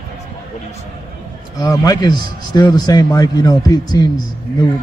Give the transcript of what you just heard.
What do you see? Mike is still the same Mike. You know, teams knew.